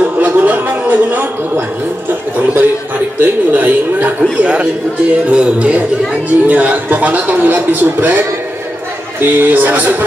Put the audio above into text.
Lagu naon, Mang? Lagu naon? Lagu anjing. Tong bari tarik teuing ulah aing mah. Da ku ye, ku J, J jadi anjing. Nya, pokoknya tong hilap di subrek di Saya masuk.